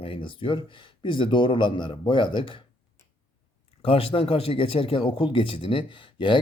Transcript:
Diyor. Biz de doğru olanları boyadık. Karşıdan karşıya geçerken okul geçidini yaya